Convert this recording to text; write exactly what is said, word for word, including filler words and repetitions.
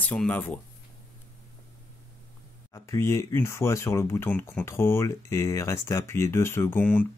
De ma voix. Appuyez une fois sur le bouton de contrôle et restez appuyé deux secondes.